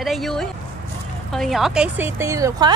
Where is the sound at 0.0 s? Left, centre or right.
Centre.